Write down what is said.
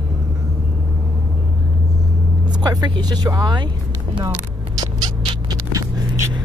It's quite freaky. It's just your eye. No.